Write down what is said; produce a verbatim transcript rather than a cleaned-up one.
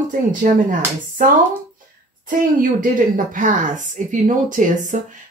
Something, Gemini, something you did in the past. If you notice,